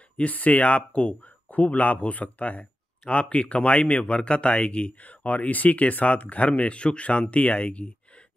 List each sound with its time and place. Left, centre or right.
0.2 s speech: left